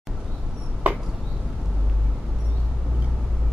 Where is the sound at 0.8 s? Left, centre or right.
Right.